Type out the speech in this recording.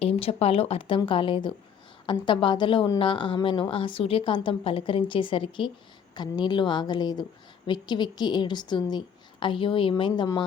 ఏం చెప్పాలో అర్థం కాలేదు. అంత బాధలో ఉన్న ఆమెను ఆ సూర్యకాంతం పలకరించేసరికి కన్నీళ్లు ఆగలేదు. వెక్కి వెక్కి ఏడుస్తుంది. అయ్యో ఏమైందమ్మా?